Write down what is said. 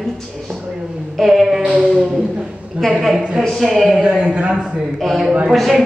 Que se En trance. Pues.